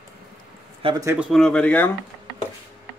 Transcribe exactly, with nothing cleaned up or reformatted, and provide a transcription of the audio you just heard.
Half a tablespoon of oregano.